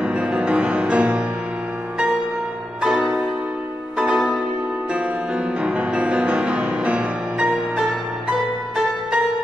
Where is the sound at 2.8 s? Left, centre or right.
Centre.